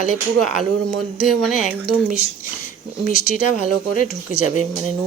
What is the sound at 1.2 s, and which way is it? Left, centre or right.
Speech, centre.